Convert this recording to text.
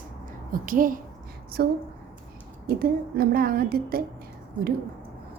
okay, so ഇത് നമ്മുടെ ആദ്യത്തെ ഒരു